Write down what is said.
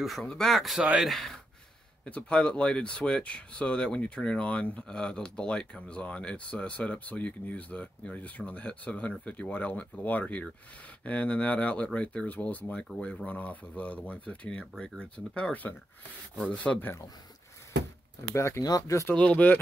From the back side, it's a pilot lighted switch so that when you turn it on, the light comes on. It's set up so you can use the, you know, you just turn on the 750 watt element for the water heater. And then that outlet right there, as well as the microwave runoff of the 115 amp breaker, it's in the power center or the sub panel. And backing up just a little bit,